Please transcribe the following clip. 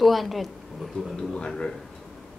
200. About 200. 200.